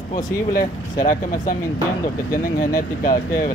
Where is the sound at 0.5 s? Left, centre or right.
Left.